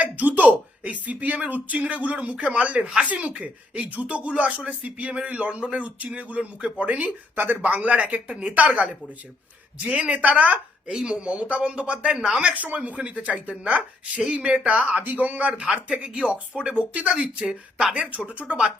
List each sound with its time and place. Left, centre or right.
0.0 s a sound: right
1.0 s speech: right
8.3 s speech: right
8.5 s speech: right
12.5 s speech: right
14.2 s speech: centre
15.1 s speech: right
16.9 s speech: right
17.2 s speech: centre
18.2 s speech: right